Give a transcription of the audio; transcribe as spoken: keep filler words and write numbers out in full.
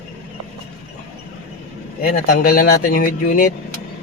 Eh, natanggal na natin yung head unit.